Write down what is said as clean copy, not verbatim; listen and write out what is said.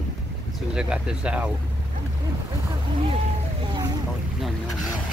As soon as I got this out. Oh, no, no, no.